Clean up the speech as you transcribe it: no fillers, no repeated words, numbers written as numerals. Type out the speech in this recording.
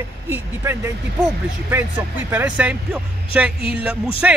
i dipendenti pubblici. Penso qui per esempio c'è il museo.